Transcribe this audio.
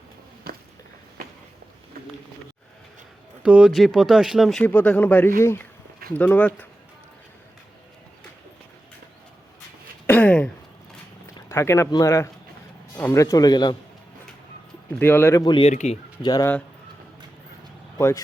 তো যে পথে আসলাম সেই পথে এখন বাইরে যাই। ধন্যবাদ, থাকেন আপনারা, আমরা চলে গেলাম। দেওয়ালেরে বলি আর কি, যারা কয়েক।